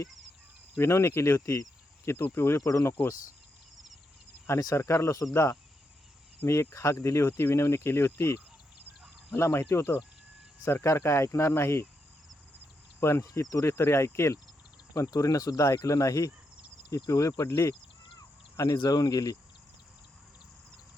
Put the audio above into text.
विनवणी केली होती की तू पिवळी पडू नकोस. आणि सरकारलासुद्धा मी एक हाक दिली होती, विनवणी केली होती. मला माहिती होतं सरकार काय ऐकणार नाही, पण ही तुरी तरी ऐकेल. पण तुरीनंसुद्धा ऐकलं नाही. ही पिवळी पडली आणि जळून गेली.